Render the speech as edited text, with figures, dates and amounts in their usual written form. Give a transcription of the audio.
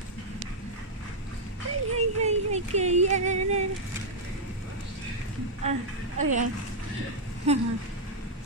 Hi, hi, hi, hi, Kayana. Okay.